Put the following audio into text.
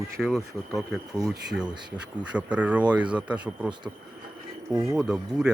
Получилось отак, як получилось. Я ж кажу, ще переживаю за те, що просто погода, буря.